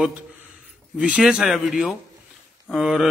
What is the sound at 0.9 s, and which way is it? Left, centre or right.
A man's voice, centre.